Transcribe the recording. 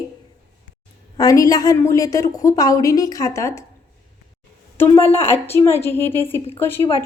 आणि लहान मुले तर खूप आवडीने खातात. तुम्हाला आजची माझी ही रेसिपी कशी वाटली?